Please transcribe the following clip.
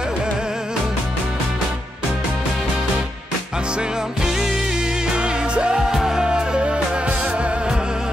I say I'm easy.